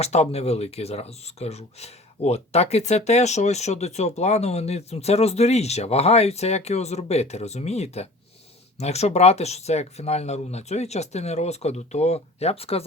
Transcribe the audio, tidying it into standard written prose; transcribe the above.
Масштаб невеликий, зразу скажу. От, так і це те, що ось щодо цього плану, вони, ну, це роздоріжжя, вагаються, як його зробити, розумієте? Ну, якщо брати, що це як фінальна руна цієї частини розкладу, то я б сказав.